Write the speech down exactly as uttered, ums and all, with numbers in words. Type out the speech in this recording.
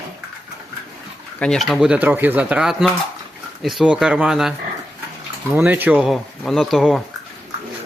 Звісно, буде трохи затратно із свого кармана. Ну нічого, воно того.